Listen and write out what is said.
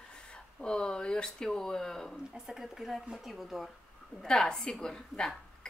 Eu știu. Asta cred că e leitmotivul doar. Da, sigur, da.